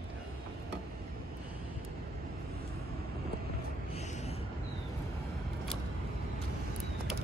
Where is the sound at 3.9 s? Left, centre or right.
Left.